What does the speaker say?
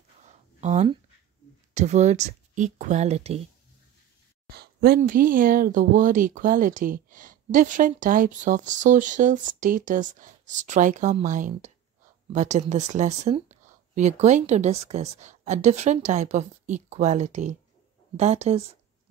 on towards equality. When we hear the word equality, different types of social status strike our mind. But in this lesson, we are going to discuss a different type of equality, that is